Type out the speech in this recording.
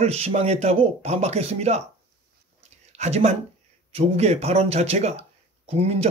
희망했다고 반박했습니다. 하지만 조국의 발언 자체가 국민적